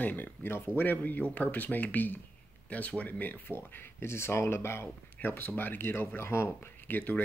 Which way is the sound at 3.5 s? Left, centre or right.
Left.